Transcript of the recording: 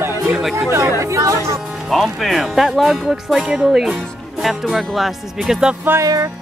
You mean like the drink? Bump him. That log looks like Italy. I have to wear glasses because the fire.